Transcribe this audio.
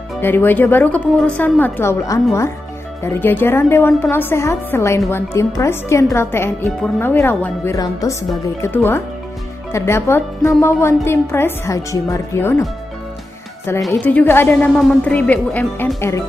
Dari wajah baru kepengurusan Mathla'ul Anwar, dari jajaran Dewan Penasehat selain Wantimpres Jenderal TNI Purnawirawan Wiranto sebagai ketua, terdapat nama Wantimpres Haji Mardiono. Selain itu juga ada nama Menteri BUMN Erick.